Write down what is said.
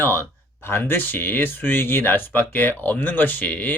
반드시 수익이 날 수밖에 없는 것이